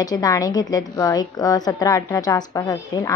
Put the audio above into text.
याचे दाणे घेतलेत, एक 17-18च्या आसपास असतील.